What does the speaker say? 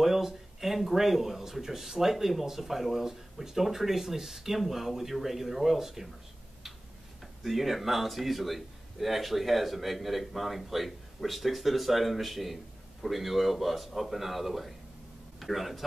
Oils and gray oils, which are slightly emulsified oils, which don't traditionally skim well with your regular oil skimmers. The unit mounts easily. It actually has a magnetic mounting plate which sticks to the side of the machine, putting the oil bus up and out of the way. You're on a